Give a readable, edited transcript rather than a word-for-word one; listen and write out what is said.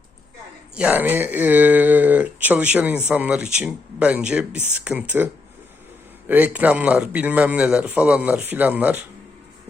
Yani çalışan insanlar için bence bir sıkıntı. Reklamlar, bilmem neler falanlar filanlar.